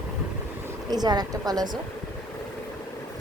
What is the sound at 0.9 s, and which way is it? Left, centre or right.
Speech, right.